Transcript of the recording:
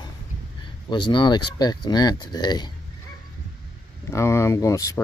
Was not expecting that today. I'm going to spray.